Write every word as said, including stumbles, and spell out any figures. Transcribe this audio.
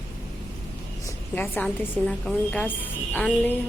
গাছ আনতেছি না, কারণ গাছ আনলেই।